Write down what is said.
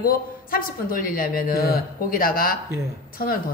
30분 돌리려면은 거기다가 1,000원 더.